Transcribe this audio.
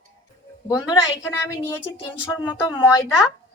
বন্ধুরা, এখানে আমি নিয়েছি 300-র মতো ময়দা।